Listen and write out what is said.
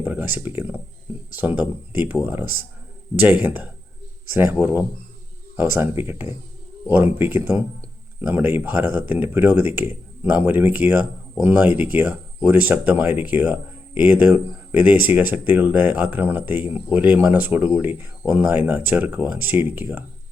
പ്രകാശിപ്പിക്കുന്നു. സ്വന്തം ദീപു RS. ജയ് ഹിന്ദ്. സ്നേഹപൂർവ്വം അവസാനിപ്പിക്കട്ടെ. ഓർമ്മിപ്പിക്കുന്നു, നമ്മുടെ ഈ ഭാരതത്തിന്റെ പുരോഗതിക്ക് നാം ഒരുമിക്കുക, ഒന്നായിരിക്കുക, ഒരു ശബ്ദമായിരിക്കുക. ഏത് വിദേശിക ശക്തികളുടെ ആക്രമണത്തെയും ഒരേ മനസ്സോടുകൂടി ഒന്നായി ചെറുക്കുവാൻ ശീലിക്കുക.